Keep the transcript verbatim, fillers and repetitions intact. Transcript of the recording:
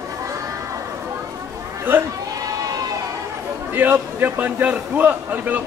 Jalan. Tiap tiap banjar dua kali belok.